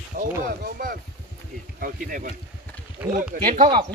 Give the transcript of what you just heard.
เอามาก เอามาก เขาคิดได้บ่ ขูดเกล็ดเขาก็ข